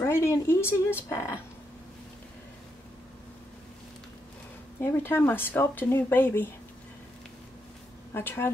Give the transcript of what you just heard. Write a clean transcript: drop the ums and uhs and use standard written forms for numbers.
Right in easy as pie. Every time I sculpt a new baby, I try